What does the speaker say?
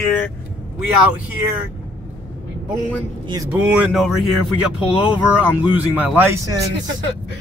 Here, we out here. We booing. He's booing over here. If we get pulled over, I'm losing my license.